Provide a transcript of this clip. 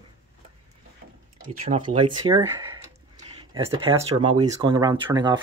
You turn off the lights here. As the pastor, I'm always going around turning off